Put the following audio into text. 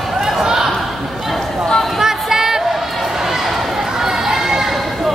Come on, Seb!